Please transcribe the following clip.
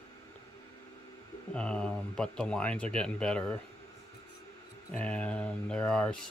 But the lines are getting better, and there are